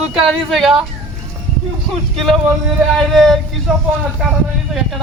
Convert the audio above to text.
কাটা নিছে গা। কি মুশকিল বলছি রে, আইরে কি সব কাটা নিছে গা।